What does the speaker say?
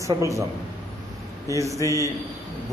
Troublesome is the